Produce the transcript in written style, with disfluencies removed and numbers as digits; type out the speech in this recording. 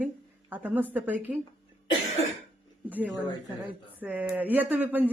आता मस्तपैकी जेवण करायचं. या तुम्ही पण.